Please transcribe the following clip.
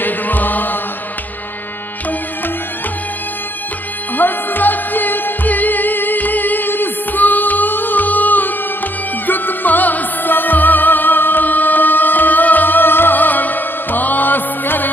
Hazrat Pir Sud Dutma sawal pass.